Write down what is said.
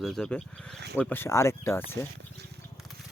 যাবে। ওই পাশে আরেকটা আছে।